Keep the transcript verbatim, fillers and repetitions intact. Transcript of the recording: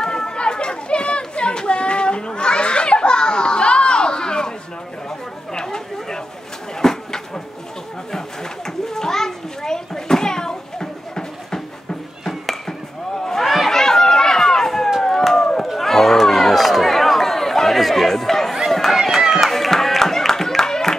Doesn't feel so well. You know what? Go! You guys knock it off. Now, now, now. Come on, let's go. Knock it off. Well, that's great for you. Oh, he missed it. That was good.